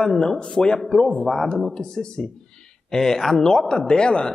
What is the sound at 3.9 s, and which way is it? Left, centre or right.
Speech, left.